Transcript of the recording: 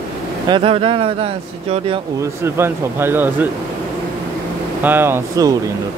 来，台北站19点54分所拍摄的是开往450的。